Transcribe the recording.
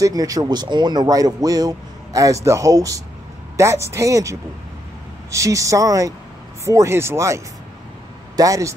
Signature was on the right of will as the host. That's tangible. She signed for his life. That is